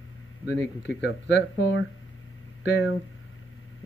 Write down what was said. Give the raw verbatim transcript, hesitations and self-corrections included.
Then he can kick up that far, down,